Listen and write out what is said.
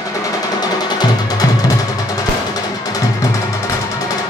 (no speech)